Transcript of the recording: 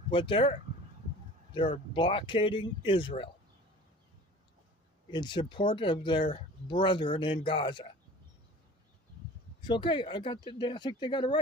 What they're blockading Israel in support of their brethren in Gaza. It's okay. I think they got a right.